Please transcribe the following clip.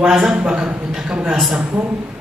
Waza kubaka ku butaka bwa SACCO.